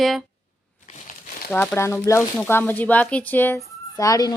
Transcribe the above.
તો આપણાનું બ્લાઉઝનું કામ હજી બાકી છે, સાડીનું.